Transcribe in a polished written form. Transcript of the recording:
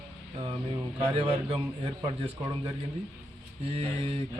మేము కార్యవర్గం ఏర్పాటు చేసుకోవడం జరిగింది. ఈ